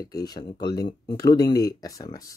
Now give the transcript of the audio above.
Application, including the SMS.